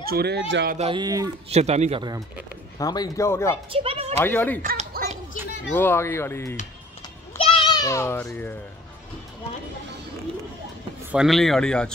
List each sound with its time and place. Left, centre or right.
0.0 s speech: right
0.7 s speech: right
1.5 s speech: right
2.8 s speech: centre
3.7 s a sound: right
4.2 s speech: centre
4.6 s a sound: right
5.7 s speech: centre
7.3 s children playing: left
11.1 s speech: centre